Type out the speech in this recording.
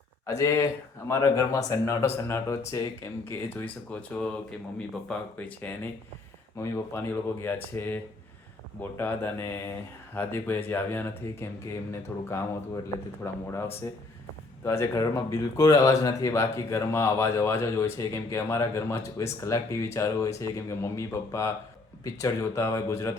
આજે અમારા ઘરમાં સન્નાટો સન્નાટો જ છે, કેમ કે જોઈ શકો છો કે મમ્મી પપ્પા કોઈ છે નહીં. મમ્મી પપ્પાની લોકો ગયા છે બોટાદ અને હાર્દિકભાઈ હજી આવ્યા નથી, કેમ કે એમને થોડું કામ હતું એટલે તે થોડા મોડા આવશે. તો આજે ઘરમાં બિલકુલ અવાજ નથી. બાકી ઘરમાં અવાજ અવાજ જ હોય છે, કેમ કે અમારા ઘરમાં 24 કલાક ટીવી ચાલુ હોય છે, કેમ કે mummy papa picture જોતા હોય ગુજરાતી.